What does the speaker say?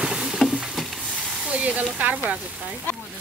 কইয়ে গেল কার ভরা তাই।